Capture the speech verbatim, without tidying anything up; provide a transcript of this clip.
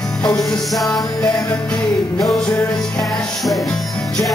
Post the sun lemonade, knows where his cash went.